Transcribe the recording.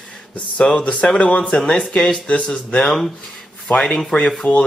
So the Seven of Wands in this case, this is them fighting for your full